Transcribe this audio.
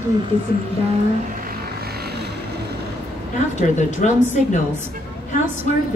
있겠습니다. After the drum signals, password.